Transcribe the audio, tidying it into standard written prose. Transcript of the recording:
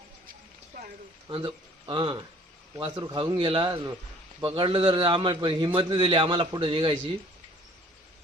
आणि हां, वासरू खाऊन गेला. पकडलं तर आम्हाला पण हिंमत नाही दिली आम्हाला पुढे निघायची.